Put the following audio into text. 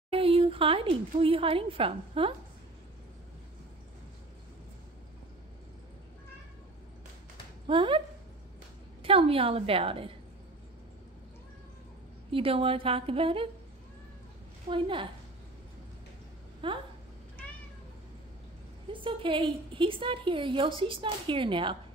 Are you hiding? Who are you hiding from, huh? What? Tell me all about it. You don't want to talk about it? Why not? Huh? It's okay. He's not here. Yossi's not here now.